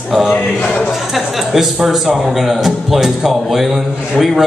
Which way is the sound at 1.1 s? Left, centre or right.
Centre.